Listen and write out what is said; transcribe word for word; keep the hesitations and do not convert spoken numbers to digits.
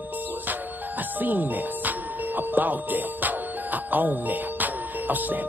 I seen that. I bought that. I own that. I'm snapping.